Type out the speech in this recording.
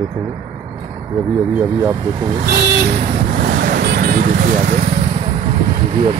देखेंगे। ये अभी अभी अभी आप देखेंगे, ये भी देखिए आगे, ये भी अब।